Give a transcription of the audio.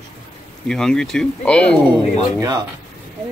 You hungry too? Oh my God.